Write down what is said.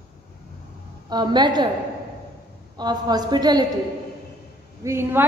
A matter of hospitality. We invite.